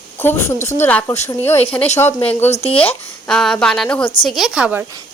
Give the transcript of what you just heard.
খুব সুন্দর সুন্দর আকর্ষণীয় এখানে সব ম্যাঙ্গোজ দিয়ে বানানো হচ্ছে গিয়ে খাবার।